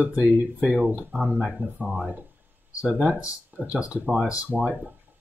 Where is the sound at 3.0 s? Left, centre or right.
Centre.